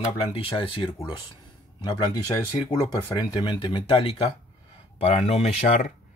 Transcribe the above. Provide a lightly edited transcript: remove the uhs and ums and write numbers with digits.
Una plantilla de círculos. Una plantilla de círculos preferentemente metálica para no mellar.